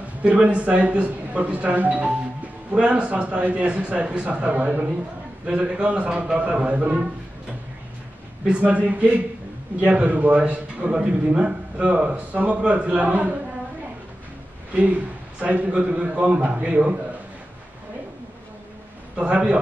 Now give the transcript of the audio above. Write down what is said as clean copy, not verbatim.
त्रिवेणी साहित्य प्रतिष्ठान पुरानो संस्था, ऐतिहासिक साहित्यिक संस्था भए पनि 2051 सालमा दर्ता भए पनि बिचमा चाहिँ केही ग्यापहरू भयो यसको गतिविधिमा र समग्र जिल्लामै केही साहित्यिक गतिविधि कम भएकै हो। तथापि।